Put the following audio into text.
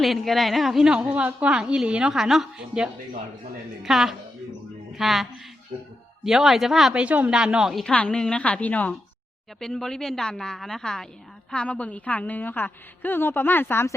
เล่นก็ได้นะคะ พี่น้องเพราะว่ากว้างอีหลีเนาะค่ะเนาะเดี๋ยว เด็กน้อยก็มาเล่นเล่น ค่ะ ค่ะ เดี๋ยวอ๋อยจะพาไปชมด้านนอกอีกครั้งหนึ่งนะคะ พี่น้องจะเป็นบริเวณด้านหน้านะคะพามาเบิ่งอีกครั้งหนึ่งเนาะค่ะ คืองบประมาณ3